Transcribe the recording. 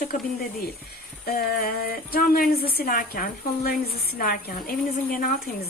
Kabinde değil. Camlarınızı silerken, halılarınızı silerken, evinizin genel temizliği.